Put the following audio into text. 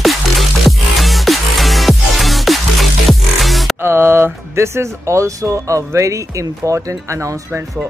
This is also a very important announcement for